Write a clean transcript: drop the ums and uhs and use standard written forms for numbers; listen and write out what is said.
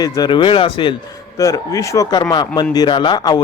जर वेळ असेल तर विश्वकर्मा मंदिराला.